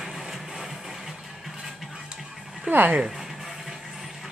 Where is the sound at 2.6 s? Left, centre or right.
Right.